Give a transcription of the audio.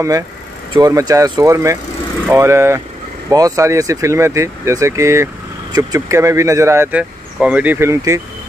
में, चोर मचाए शोर में, और बहुत सारी ऐसी फिल्में थी, जैसे कि चुप चुपके में भी नज़र आए थे, कॉमेडी फिल्म थी।